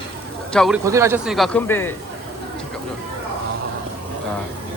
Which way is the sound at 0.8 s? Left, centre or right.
Centre.